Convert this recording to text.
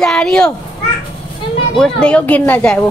जा रही हो, वो देखो गिर ना जाए वो।